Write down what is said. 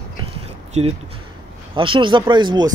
А что ж за производство?